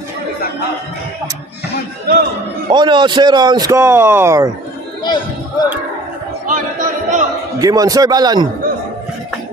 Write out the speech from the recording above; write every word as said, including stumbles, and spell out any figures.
Uno zero ang score. Game on serve, Alan.